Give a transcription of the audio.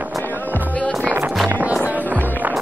We look great. Love them.